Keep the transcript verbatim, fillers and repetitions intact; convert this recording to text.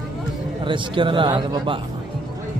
Rescue na lang sa baba.